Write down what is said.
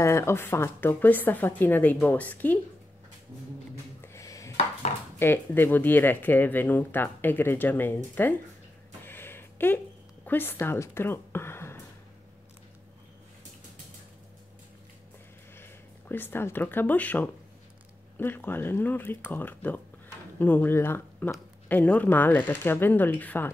Ho fatto questa fatina dei boschi e devo dire che è venuta egregiamente, e quest'altro cabochon del quale non ricordo nulla, ma è normale perché avendoli